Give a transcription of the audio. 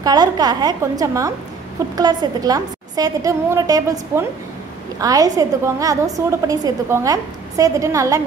கலருக்காக கொஞ்சமாக food colour சேர்த்துக்கலாம். சேர்த்துட்டு 3 table spoon oil சேர்த்துக்கோங்க. அதுவும் சூடு பண்ணி சேர்த்துக்கோங்க. சேர்த்துட்டு நல்லா